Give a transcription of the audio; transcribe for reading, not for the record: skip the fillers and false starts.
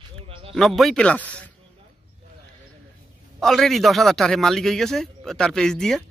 90 plus. Already 10,000 টাকার মালিক হয়ে গেছে তার পেজ দিয়ে।